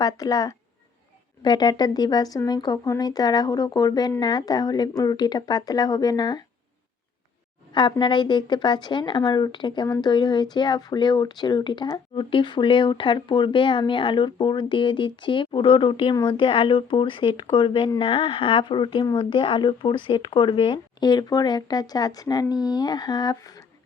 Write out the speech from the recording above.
পাতলা। ব্যাটারটা দিবার সময় কখনোই তাড়াহুড়ো করবেন না, তাহলে রুটিটা পাতলা হবে না। আপনারাই দেখতে পাচ্ছেন আমার রুটিটা কেমন তৈরি হয়েছে আর ফুলে উঠছে রুটিটা। রুটি ফুলে ওঠার পূর্বে আমি আলুর পুর দিয়ে দিচ্ছি। পুরো রুটির মধ্যে আলুর পুর সেট করবেন না, হাফ রুটির মধ্যে আলুর পুর সেট করবেন। এরপর একটা চাছনা নিয়ে হাফ।